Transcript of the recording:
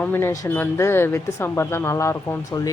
Combination வந்து வெத்து சாம்பார் தான் நல்லாயிருக்கும்னு சொல்லி.